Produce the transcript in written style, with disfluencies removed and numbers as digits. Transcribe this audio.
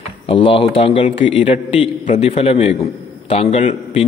അള്ളാഹു താങ്കൾക്ക് ഇരട്ടി പ്രതിഫലമേകും. താങ്കൾ.